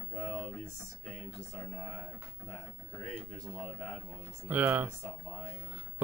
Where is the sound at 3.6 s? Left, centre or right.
Centre.